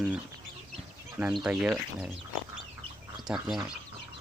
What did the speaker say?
นั้นไปเยอะเลย ก็จับแยก